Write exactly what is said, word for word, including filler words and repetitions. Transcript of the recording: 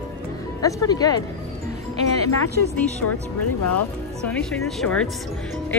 That's pretty good. And it matches these shorts really well. So let me show you the shorts.